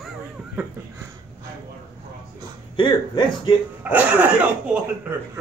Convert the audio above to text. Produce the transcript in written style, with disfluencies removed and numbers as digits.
Here, let's get over here. Water.